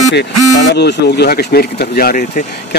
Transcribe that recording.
से खानाबदोश लोग जो है कश्मीर की तरफ जा रहे थे। क्या?